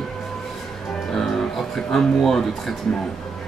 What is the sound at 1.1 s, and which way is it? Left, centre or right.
Speech, centre.